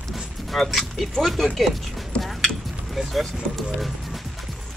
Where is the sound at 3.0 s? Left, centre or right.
Centre.